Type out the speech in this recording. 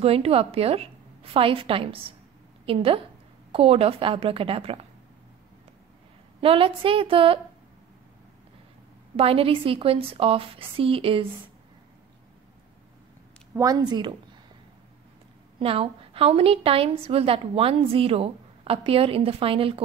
Going to appear 5 times in the code of Abracadabra. Now let's say the binary sequence of C is 1 0. Now, how many times will that 1 0 appear in the final code?